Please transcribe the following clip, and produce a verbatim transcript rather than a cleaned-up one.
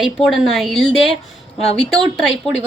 ಟ್ರೈಪೋಡನ್ನು ಇಲ್ಲದೆ, without tripod.